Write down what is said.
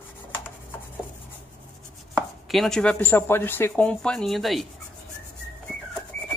Quem não tiver pincel pode ser com um paninho daí.